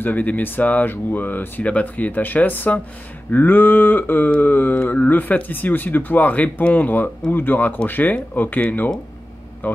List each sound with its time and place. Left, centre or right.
0.0 s mantra: left